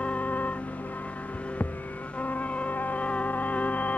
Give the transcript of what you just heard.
(no speech)